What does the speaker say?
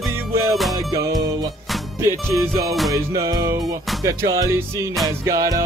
Everywhere I go, bitches always know that Charlie Sheen has got a.